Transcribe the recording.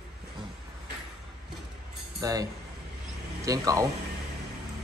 Đây, chén cổ.